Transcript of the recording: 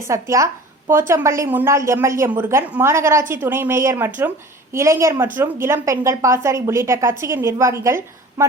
சத்யா, போச்சம்பள்ளி முன்னாள் MLA Murugan, மாநகராட்சி துணை மேயர் மற்றும் இளைஞர் மற்றும் இளம் பெண்கள் பாசறை உள்ளிட்ட கட்சியின் நிர்வாகிகள்.